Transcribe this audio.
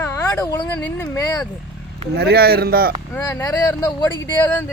ஆடு ஒழுங்கா நின்று மேயாது. நிறையா இருந்தா. நிறைய இருந்தால் ஓடிக்கிட்டே தான்.